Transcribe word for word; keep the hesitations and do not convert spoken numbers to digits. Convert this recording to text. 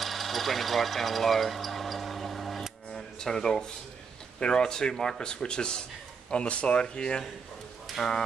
We'll bring it right down low and turn it off. There are two micro switches on the side here. Uh,